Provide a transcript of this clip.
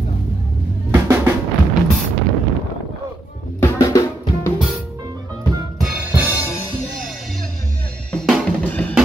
(no speech)